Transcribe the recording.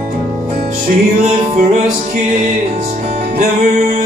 She lived for us kids, never.